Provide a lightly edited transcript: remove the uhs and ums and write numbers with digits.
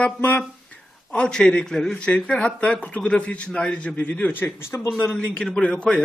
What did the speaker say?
Yapma, alt çeyrekler, üst çeyrekler, hatta kutu grafiği için de ayrıca bir video çekmiştim. Bunların linkini buraya koyarım.